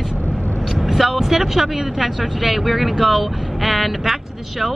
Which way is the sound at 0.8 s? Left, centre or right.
Centre.